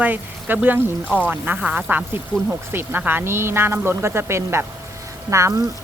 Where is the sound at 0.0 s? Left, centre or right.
Right.